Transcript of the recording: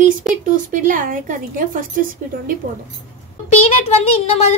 3 speed 2 ஸ்பீடில் அரைக்காதீங்க, first speed ஒண்டி போதும். பீனட் வந்து இந்த மாதிரி.